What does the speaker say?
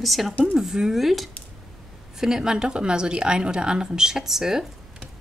Bisschen rumwühlt, findet man doch immer so die ein oder anderen Schätze.